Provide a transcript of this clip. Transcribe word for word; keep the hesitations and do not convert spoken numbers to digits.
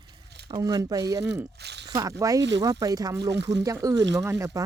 เอาเงินไปอันฝากไว้หรือว่าไปทำลงทุนอย่างอื่นว่างั้นเถอะปะ